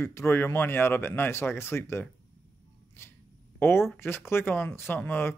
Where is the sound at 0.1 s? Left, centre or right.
Left.